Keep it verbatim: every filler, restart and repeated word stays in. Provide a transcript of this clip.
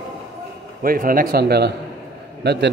Wait for the next one, Bella. Not the